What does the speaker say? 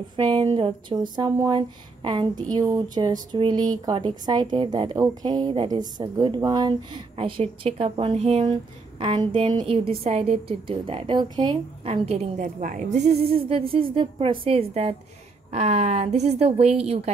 Friend or through someone, and you just really got excited that okay, that is a good one, I should check up on him, and then you decided to do that. Okay, I'm getting that vibe. This is the process that this is the way you guys.